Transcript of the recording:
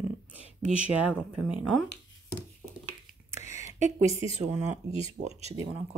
10 euro più o meno. E questi sono gli swatch, devono ancora.